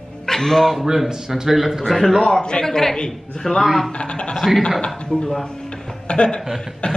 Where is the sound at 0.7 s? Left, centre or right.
Centre.